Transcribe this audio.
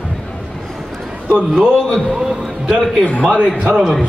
तो लोग डर के मारे घरों में।